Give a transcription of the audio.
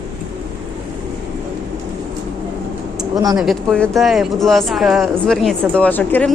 Вона не відповідає. Будь ласка, зверніться до вашого керівника.